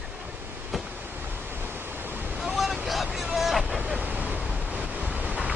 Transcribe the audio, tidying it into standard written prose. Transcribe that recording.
I want a copy of that!